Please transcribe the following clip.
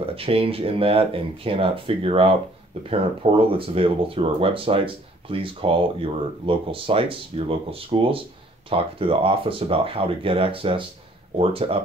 A change in that and cannot figure out the parent portal that's available through our websites, please call your local sites, your local schools, talk to the office about how to get access or to